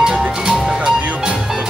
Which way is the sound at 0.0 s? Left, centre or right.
Right.